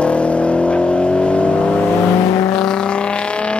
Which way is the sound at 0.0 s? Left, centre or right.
Left.